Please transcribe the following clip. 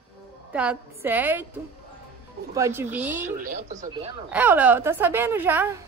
Tá certo. Pode vir. O Léo tá sabendo? É, o Léo tá sabendo já.